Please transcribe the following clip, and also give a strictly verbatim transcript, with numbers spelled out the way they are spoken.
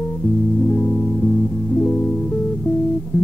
(no speech)